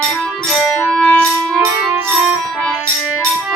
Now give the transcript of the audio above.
(no speech)